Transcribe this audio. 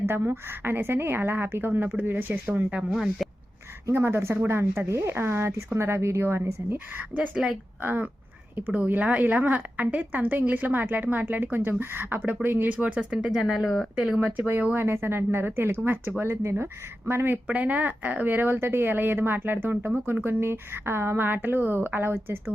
చేద్దాము అనేసి అని అలా హ్యాపీగా ఉన్నప్పుడు వీడియోస్ చేస్తూ ఉంటాము అంతే. ఇంకా మా దొరసని కూడా అంటది, తీసుకున్నారా వీడియో అనేసి అని. జస్ట్ లైక్ ఇప్పుడు ఇలా ఇలా అంటే తనతో ఇంగ్లీష్లో మాట్లాడి మాట్లాడి కొంచెం అప్పుడప్పుడు ఇంగ్లీష్ వర్డ్స్ వస్తుంటే జనాలు తెలుగు మర్చిపోయావు అనేసి అని అంటున్నారు. తెలుగు మర్చిపోలేదు నేను. మనం ఎప్పుడైనా వేరే వాళ్ళతోటి ఎలా ఏది మాట్లాడుతూ ఉంటామో కొన్ని కొన్ని మాటలు అలా వచ్చేస్తూ.